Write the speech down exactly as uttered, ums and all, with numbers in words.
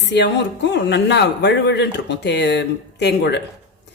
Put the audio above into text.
ஈஸியாகவும் இருக்கும், நல்லா வழுவழுன்னு இருக்கும் தே தேங்குழல்.